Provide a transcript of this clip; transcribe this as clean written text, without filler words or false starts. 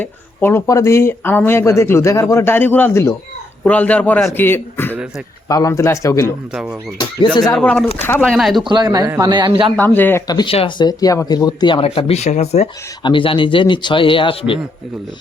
অল্প পরে দেখি আমার মেয়ে একবার দেখলো, দেখার পরে ডায়েরি উড়াল দিল। উড়াল দেওয়ার পরে আর কি ভাবলাম তাহলে আজকেও গেল। গেছে, যাওয়ার পর আমার খারাপ লাগে নাই, দুঃখ লাগে নাই। মানে আমি জানতাম যে একটা বিশ্বাস আছে টিয়া পাখির প্রতি, আমার একটা বিশ্বাস আছে, আমি জানি যে নিশ্চয় এ আসবে।